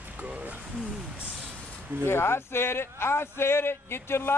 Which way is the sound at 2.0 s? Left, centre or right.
Left.